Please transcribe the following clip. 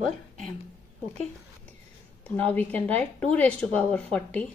M. Okay, so now we can write 2 raised to power 40.